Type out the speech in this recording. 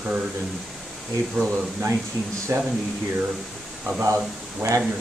Occurred in April of 1970 here about Wagner.